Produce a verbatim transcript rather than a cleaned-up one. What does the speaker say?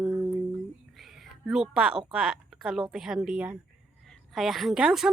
Lupa o ka, kalotehan diyan. Kaya hanggang sa